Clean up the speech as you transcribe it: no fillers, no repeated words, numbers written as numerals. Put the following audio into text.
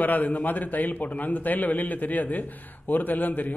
வராது. இந்த மாதிரி தையல் போட்டோம்னா இந்த தையலில் வெளியில் தெரியாது, ஒரு தையல் தான் தெரியும்.